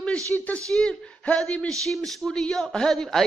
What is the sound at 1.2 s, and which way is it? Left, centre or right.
Speech, left.